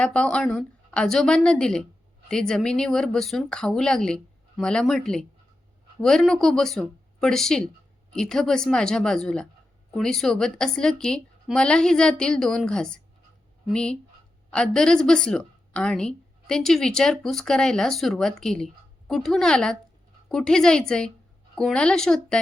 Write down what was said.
वडापाव आणून आजोबांना दिले. ते जमिनीवर बसून खाऊ लागले. मला म्हटले, वर नको बसू, पडशील. इथं बस माझ्या बाजूला. कुणी सोबत असलं की मलाही जातील दोन घास. मी आदरच बसलो आणि त्यांची विचारपूस करायला सुरुवात केली. कुठून आलात? कुठे जायचंय? कोणाला शोधताय?